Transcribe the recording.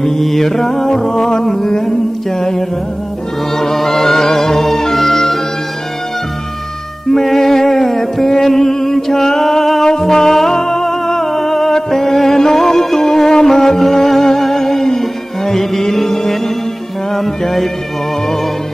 มีร้าวร้อนเหมือนใจรับรอง แม่เป็นชาวฟ้า แต่น้อมตัวมาไกล ให้ดินเห็นน้ำใจพอง